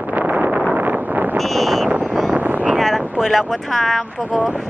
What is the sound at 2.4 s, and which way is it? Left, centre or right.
Wind noise, right.